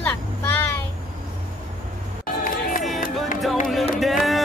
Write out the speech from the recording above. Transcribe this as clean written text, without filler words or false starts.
Bye. But don't look down.